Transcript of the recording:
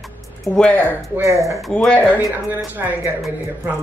Where? Where? Where? I mean, I'm gonna try and get ready, I promise.